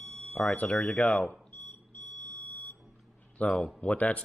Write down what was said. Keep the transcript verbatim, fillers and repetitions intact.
All right, so there you go. So what that's